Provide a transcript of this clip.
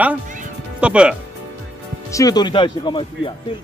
ストップ。シュートに対して構えすぎや。